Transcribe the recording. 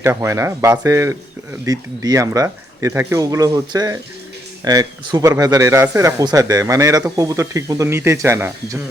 এটা হয় না, বাসে দিয়ে আমরা দিয়ে থাকি। ওগুলো হচ্ছে সুপারভাইজার এরা আছে, এরা পোষায় দেয়। মানে এরা তো কবুতর ঠিক মতো নিতেই চায় না।